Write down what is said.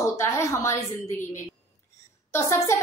होता है हमारी जिंदगी में। तो सबसे